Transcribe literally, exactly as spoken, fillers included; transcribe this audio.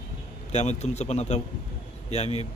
त्यामध्ये तुमचं पण आता हे आम्ही.